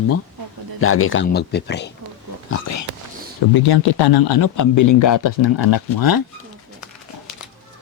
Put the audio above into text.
Mo? Opo, Daddy. Lagi kang magpe-pray. Opo. Okay. So bigyan kita ng ano, pambiling gatas ng anak mo, ha? Opo.